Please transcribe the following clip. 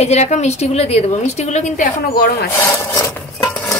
ভেজে রাখা মিষ্টিগুলো দিয়ে দেবো। মিষ্টিগুলো কিন্তু এখনো গরম আছে।